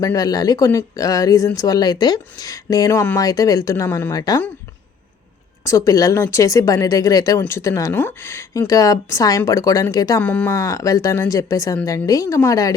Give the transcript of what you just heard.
వెళ్ళాలి. కొన్ని రీజన్స్ వల్ల అయితే నేను అమ్మ అయితే వెళ్తున్నాం అనమాట. సో పిల్లల్ని వచ్చేసి బండి దగ్గర అయితే ఉంచుతున్నాను. ఇంకా సాయం పడుకోవడానికి అయితే అమ్మమ్మ వెళ్తానని చెప్పేసి అందండి. ఇంకా మా డాడీ.